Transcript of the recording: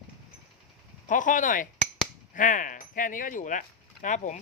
เคาะหน่อย แค่นี้ก็อยู่แล้วนะครับผม